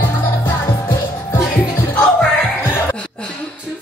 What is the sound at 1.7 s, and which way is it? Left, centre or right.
Music, left.